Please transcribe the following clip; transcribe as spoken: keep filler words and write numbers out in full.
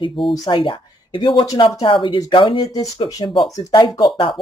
People will say that. If you're watching other tarot readers, go in the description box. If they've got that